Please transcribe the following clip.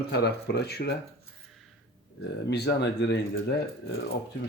Taraf Pracura, mizana direğinde de Optimist.